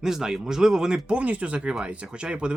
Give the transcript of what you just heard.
Не знаю, можливо, вони повністю закриваються, хоча я подивився.